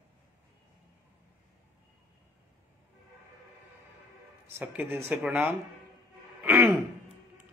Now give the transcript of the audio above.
सबके दिल से प्रणाम।